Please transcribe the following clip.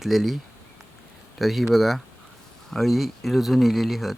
घातलेली. तर ही बघा अळी रुजून इलेली हत.